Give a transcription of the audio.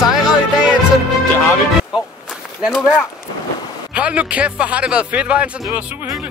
Sejret i dag, Anton. Det har vi. Hov, lad nu være. Hold nu kæft, hvor har det været fedt, var Anton? Det var super hyggeligt.